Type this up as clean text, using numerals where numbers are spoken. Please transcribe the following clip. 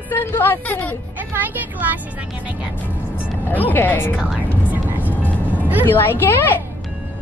Sunglasses. If I get glasses, I'm gonna get this. Okay. Ooh, this color. Do you like it?